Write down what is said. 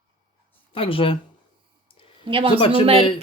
Także Ja mam zobaczymy.